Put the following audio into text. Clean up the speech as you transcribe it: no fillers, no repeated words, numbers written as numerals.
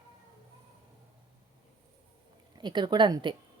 ఇక్కడ కూడా అంతే.